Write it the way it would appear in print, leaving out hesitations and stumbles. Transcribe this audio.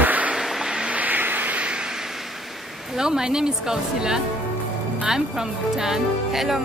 Hello, my name is Kausila. I'm from Bhutan. Hello,